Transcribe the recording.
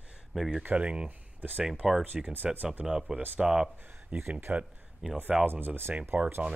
Maybe you're cutting the same parts. You can set something up with a stop. You can cut, you know, thousands of the same parts on